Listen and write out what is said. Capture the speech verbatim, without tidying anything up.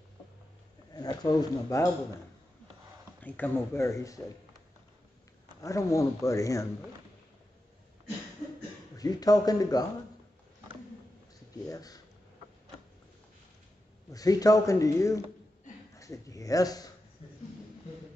And I closed my Bible, and he come over there, he said, I don't want to butt in, but was you talking to God? I said, yes. Was he talking to you? I said, yes.